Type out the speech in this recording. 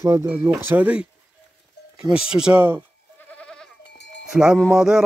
هاد الوقت هادي كما شفتو في العام الماضي.